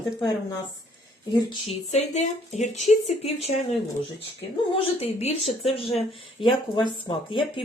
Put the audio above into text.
Тепер у нас гірчиця йде. Гірчиці пів чайної ложечки. Ну, можете і більше, це вже як у вас смак. Я пів.